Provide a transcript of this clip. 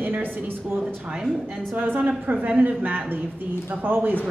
Inner city school at the time, and so I was on a preventative mat leave. The hallways were